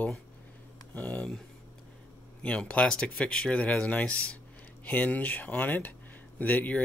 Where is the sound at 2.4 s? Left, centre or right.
Centre.